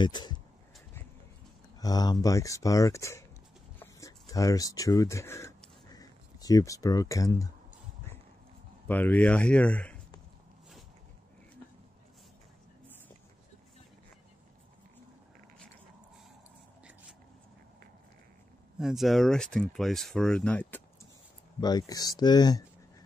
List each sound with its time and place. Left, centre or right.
0.0 s speech: centre
1.8 s speech: centre
3.8 s a sound: centre
8.8 s speech: centre
18.8 s speech: centre
21.5 s speech: centre